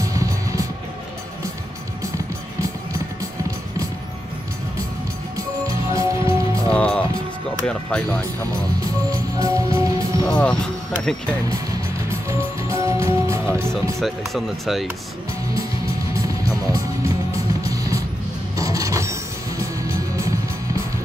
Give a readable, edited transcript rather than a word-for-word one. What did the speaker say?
Oh, it's got to be on a payline, come on. Oh, and again. Oh, it's on the tees. Come on.